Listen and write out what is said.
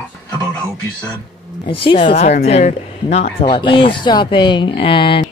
About Hope, you said? And she's determined not to let that happen. Eavesdropping and